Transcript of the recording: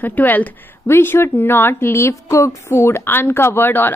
12th, we should not leave cooked food uncovered or